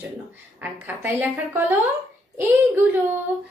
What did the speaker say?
জন্য। আর খাতায় লেখার কলম এইগুলো।